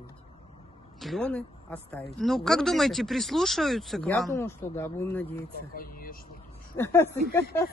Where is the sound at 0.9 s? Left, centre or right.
Centre.